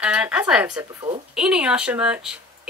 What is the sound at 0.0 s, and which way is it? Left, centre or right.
Speech, centre.